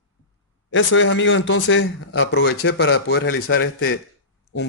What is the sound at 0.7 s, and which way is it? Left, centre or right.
A man's voice, left.